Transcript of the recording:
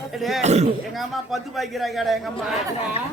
டேய், எங்க அம்மா 10 பாய்க்கிறாங்கடா எங்க அம்மா.